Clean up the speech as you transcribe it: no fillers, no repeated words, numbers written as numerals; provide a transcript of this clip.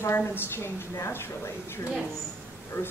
Environments change naturally through earth.